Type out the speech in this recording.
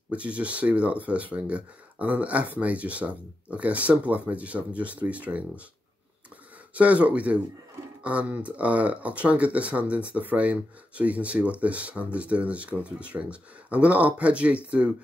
which is just C without the first finger, and an F major 7. Okay, a simple F major 7, just three strings. So here's what we do, and I'll try and get this hand into the frame so you can see what this hand is doing as it's going through the strings. I'm going to arpeggiate through